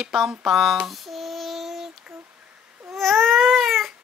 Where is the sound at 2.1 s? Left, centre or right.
Right.